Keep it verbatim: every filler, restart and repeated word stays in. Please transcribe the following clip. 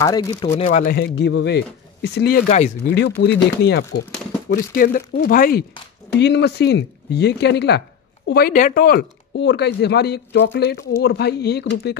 सारे गिफ्ट होने वाले हैं गिव अवे, इसलिए गाइस वीडियो पूरी देखनी है आपको। और इसके अंदर ओ भाई तीन मशीन, ये क्या निकला? ओ भाई डेटॉल, और गाइस हमारी एक चॉकलेट, और भाई एक रुपये का।